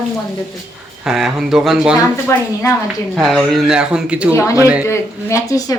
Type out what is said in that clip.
বন্ধ তো। হ্যাঁ, এখন দোকান বন্ধ। জানতে পারিনি না আমার জন্য। হ্যাঁ, ওই জন্য এখন কিছু মানে ম্যাচিস।